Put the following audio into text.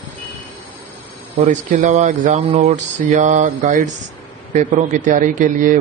और इसके अलावा एग्ज़ाम नोट्स या गाइड्स पेपरों की तैयारी के लिए।